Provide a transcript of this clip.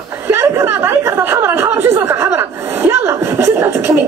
يا ريك الكراطه، ريك الكراطه الحمراء، الحمراء ماشي زرقاء، حمراء. يلا مشيت تكمي.